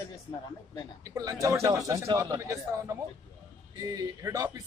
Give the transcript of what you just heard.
ఇప్పుడు lunch hour demonstration మాత్రమే చేస్తా ఉన్నాము. ఈ హెడ్ ఆఫీస్.